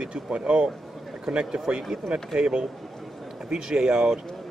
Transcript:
2.0, a connector for your Ethernet cable, a VGA out,